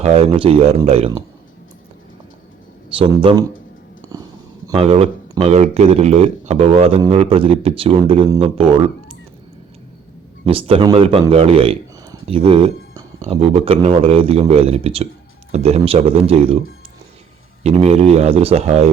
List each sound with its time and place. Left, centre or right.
0.0 s speech: right
2.9 s speech: right
4.8 s speech: right
10.4 s speech: right